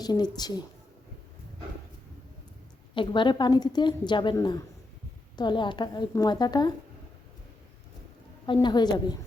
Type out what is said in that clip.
নিচ্ছি। একবারে পানি দিতে যাবেন না, তাহলে আটা ময়দাটা পান্না হয়ে যাবে।